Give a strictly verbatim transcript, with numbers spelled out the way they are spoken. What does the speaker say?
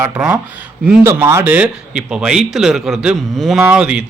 காட்டுறோம். இந்த மாடு இப்போ வயிற்றுல இருக்கிறது மூணாவது ஈத்து.